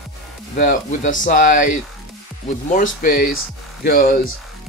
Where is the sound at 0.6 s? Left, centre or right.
Centre.